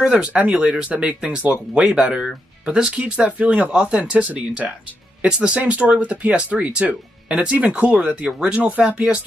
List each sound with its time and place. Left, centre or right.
0.0 s speech: centre